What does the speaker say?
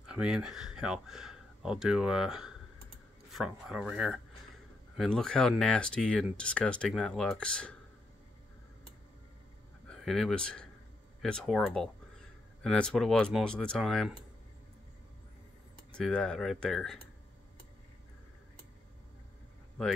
I mean, hell, I'll do a front lot over here. I mean, look how nasty and disgusting that looks. I mean, it's horrible. And that's what it was most of the time. See that right there.